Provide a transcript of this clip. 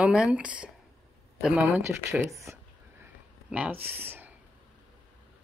The moment of truth. Mouse.